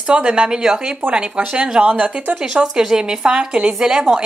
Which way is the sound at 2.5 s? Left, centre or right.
Centre.